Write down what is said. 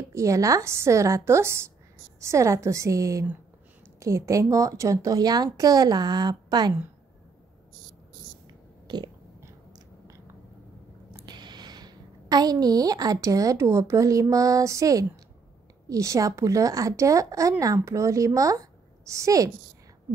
Ialah 100 sen. Okey, tengok contoh yang ke-8. Okey. Aini ada 25 sen. Isha pula ada 65 sen.